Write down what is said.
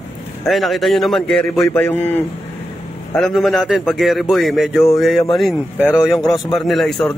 Ay, nakita nyo naman, carry boy pa yung... Alam naman natin, pag carry boy, medyo yayamanin. Pero yung crossbar nila is